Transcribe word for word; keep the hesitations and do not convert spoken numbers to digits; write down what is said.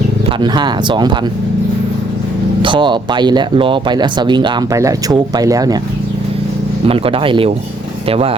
พันห้าสองพัน ท่อไปและล้อไปแล้วสวิงอาร์มไปแล้วโช้คไปแล้วเนี่ย มันก็ได้เร็ว แต่ว่า